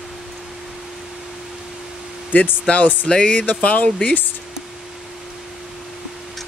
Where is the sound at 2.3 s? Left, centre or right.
Left.